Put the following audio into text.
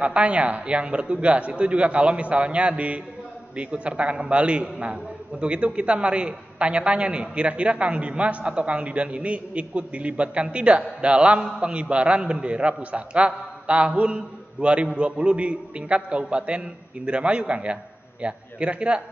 Katanya yang bertugas itu juga kalau misalnya diikut sertakan kembali. Nah, untuk itu kita mari tanya-tanya nih, kira-kira Kang Dimas atau Kang Didan ini ikut dilibatkan tidak dalam pengibaran bendera pusaka tahun 2020 di tingkat Kabupaten Indramayu, Kang ya? Ya, kira-kira